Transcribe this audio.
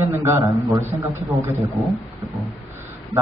했는가라는 걸 생각해보게 되고, 그리고.